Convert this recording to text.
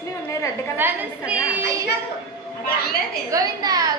ఉన్నాయి red colour. Govinda.